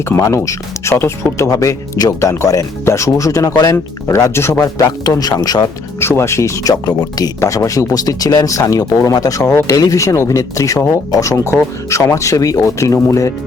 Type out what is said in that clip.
মানুষ স্বতঃস্ফূর্তভাবে যোগদান করেন। যার শুভ সূচনা করেন রাজ্যসভার প্রাক্তন সাংসদ শুভাশিস চক্রবর্তী। পাশাপাশি উপস্থিত ছিলেন স্থানীয় পৌরমাতা সহ টেলিভিশন অভিনেত্রী সহ অসংখ্য সমাজসেবী ও তৃণমূলের